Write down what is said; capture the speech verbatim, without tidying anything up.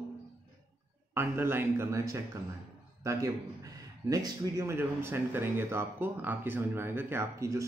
Underline करना है, check करना है, ताकि नेक्स्ट वीडियो में जब हम सेंड करेंगे तो आपको आपकी समझ में आएगा कि आपकी जो।